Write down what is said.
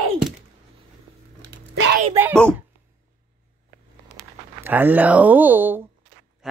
Baby! Boo! Hello?